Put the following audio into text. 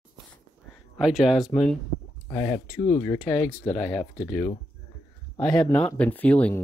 Hi, Jasmine. I have two of your tags that I have to do. I have not been feeling